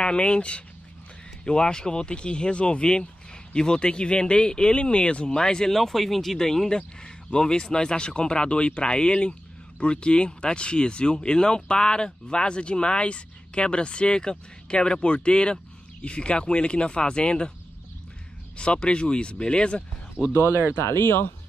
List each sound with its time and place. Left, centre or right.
0.0 s speech: left
5.8 s speech: centre; by 17.5 s left
18.6 s speech: left
20.2 s speech: left
20.7 s speech: left